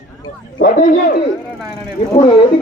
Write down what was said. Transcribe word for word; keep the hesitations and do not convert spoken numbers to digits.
సతీష్ ఇప్పుడు ఎదిగి.